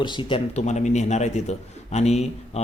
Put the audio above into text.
वर्षी त्यांना तुम्हाला मी नेणार आहे तिथं आणि.